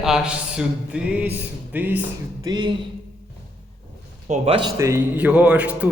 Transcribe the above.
Аж сюди, сюди, сюди. О, бачите, його аж тут.